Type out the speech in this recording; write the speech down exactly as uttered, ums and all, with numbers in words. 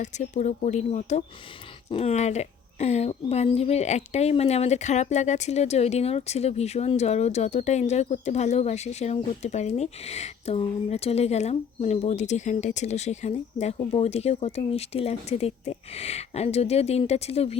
লাগছে পুরো পরীর মতো। আর বান্ধবীর একটাই মানে আমাদের খারাপ লাগা ছিল যে ওই দিন ওর ছিল ভীষণ জ্বর, ও যতটা এনজয় করতে ভালোবাসে সেরকম করতে পারিনি। তো আমরা চলে গেলাম মানে বৌদি যেখানটায় ছিল সেখানে। দেখো বৌদিকেও কত মিষ্টি লাগছে দেখতে। আর যদিও দিনটা ছিল।